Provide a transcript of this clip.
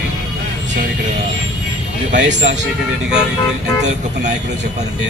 So ఇక్కడ YS Rajasekhara Reddy గారు ఇప్పుడు ఎంత గొప్ప నాయకుడు చెప్పాలంటే.